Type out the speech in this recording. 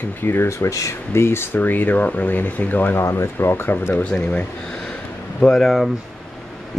Computers, which these three, there aren't really anything going on with, but I'll cover those anyway. But,